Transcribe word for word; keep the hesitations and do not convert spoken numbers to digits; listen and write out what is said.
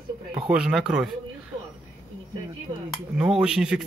Похоже на кровь. Но очень эффективно.